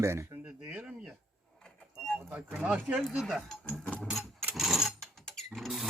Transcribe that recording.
Beni. Şimdi diyorum ya, o da günah geldi de.